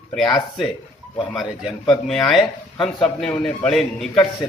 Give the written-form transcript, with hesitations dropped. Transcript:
प्रयास से वो हमारे जनपद में आए। हम सब ने उन्हें बड़े निकट से।